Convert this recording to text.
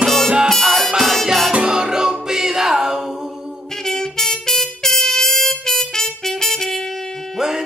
Toda alma ya corrompida.